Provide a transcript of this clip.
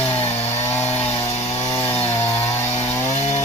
(no speech)